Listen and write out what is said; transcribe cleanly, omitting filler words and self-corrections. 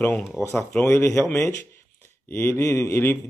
O açafrão, ele realmente, ele